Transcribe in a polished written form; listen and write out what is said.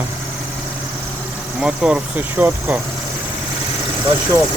Мотор, все чітко. Бачок.